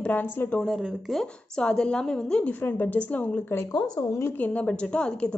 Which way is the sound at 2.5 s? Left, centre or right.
Left.